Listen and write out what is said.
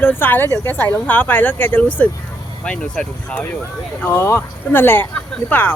โดนทรายแล้วเดี๋ยวแกใส่รองเท้าไปแล้วแกจะรู้สึก ไม่หนูใส่ถุงเท้าอยู่ อ๋อก็นั่นแหละ หรือเปล่า